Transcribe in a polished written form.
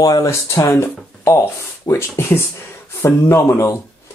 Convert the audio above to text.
Wireless turned off, which is phenomenal.